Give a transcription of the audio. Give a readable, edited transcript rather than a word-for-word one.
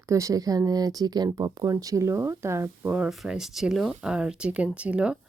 তো সেখানে chicken popcorn ছিল, তারপর ফ্রাইস ছিল আর চিকেন ছিল।